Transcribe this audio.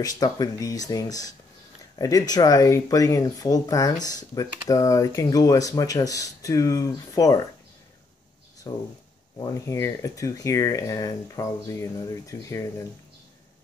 Stuck with these things. I did try putting in full pans, but it can go as much as 2 4. So one here, a two here, and probably another two here, and then.